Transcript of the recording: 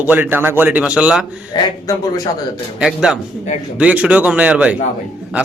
Quality, টানা quality মাশাআল্লাহ। একদম পড়বে 7000 টাকা। একদম। একদম। 200-100 টাকা কম নাই আর ভাই। না ভাই।